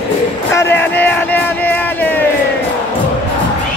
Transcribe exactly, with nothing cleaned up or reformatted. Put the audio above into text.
Allez, allez, allez, allez, allez.